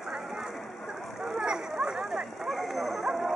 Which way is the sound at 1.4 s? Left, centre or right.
Centre.